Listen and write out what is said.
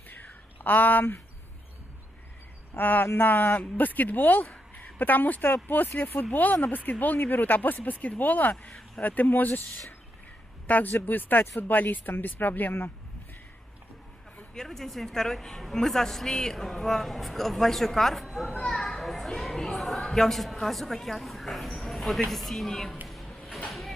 А на баскетбол, потому что после футбола на баскетбол не берут, а после баскетбола ты можешь также стать футболистом беспроблемно. Был первый день, сегодня второй. Мы зашли в большой Карф. Я вам сейчас покажу, какие орхидеи. Вот эти синие.